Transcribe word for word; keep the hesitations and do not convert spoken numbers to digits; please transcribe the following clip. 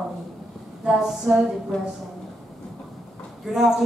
That's so depressing. Good afternoon.